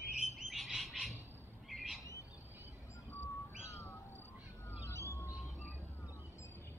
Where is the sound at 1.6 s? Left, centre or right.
Centre.